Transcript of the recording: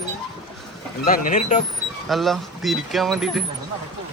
എന്താ അങ്ങനെ ഒരു അല്ല, തിരിക്കാൻ വേണ്ടിട്ട്.